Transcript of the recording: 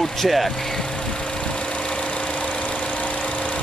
Check.